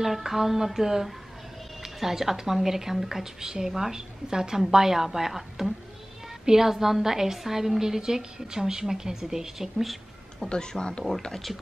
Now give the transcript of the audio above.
Kalmadı. Sadece atmam gereken birkaç bir şey var. Zaten baya baya attım. Birazdan da ev sahibim gelecek. Çamaşır makinesi değişecekmiş. O da şu anda orada açık.